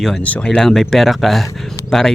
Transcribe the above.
Yun. So kailangan may pera ka para.